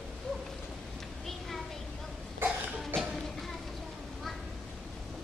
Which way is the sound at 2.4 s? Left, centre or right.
Right.